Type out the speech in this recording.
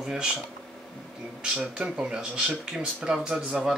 Również przy tym pomiarze szybkim sprawdzać zawartość.